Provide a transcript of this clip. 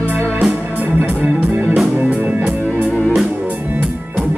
(no speech)